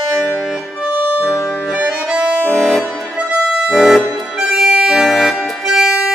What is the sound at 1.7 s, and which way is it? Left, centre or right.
Accordion, centre.